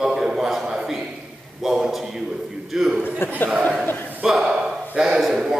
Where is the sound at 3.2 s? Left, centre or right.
Left.